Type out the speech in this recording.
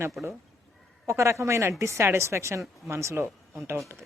ఒక రకమైన డిస్సాటిస్ఫాక్షన్ మనసులో ఉంటూ ఉంటుంది.